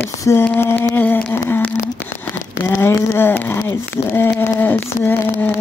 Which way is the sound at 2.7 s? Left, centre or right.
Left.